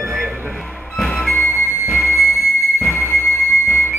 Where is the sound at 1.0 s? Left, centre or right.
Centre.